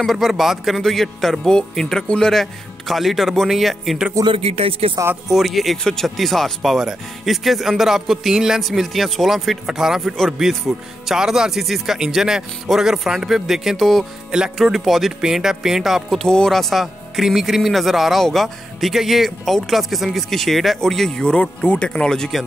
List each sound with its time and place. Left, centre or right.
0.0 s a man's voice: centre
2.4 s speech: centre
5.3 s speech: centre
16.3 s a man's voice: centre